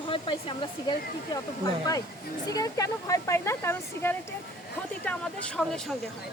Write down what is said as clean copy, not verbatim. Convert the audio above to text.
ভয় পাইছি আমরা সিগারেট কি অত ভয় পাই? সিগারেট কেন ভয় পাই না? কারণ সিগারেটের ক্ষতিটা আমাদের সঙ্গে সঙ্গে হয়।